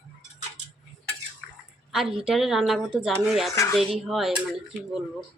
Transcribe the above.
আর হিটারে রান্না করতে জানোই এত দেরি হয়, মানে কি বলবো।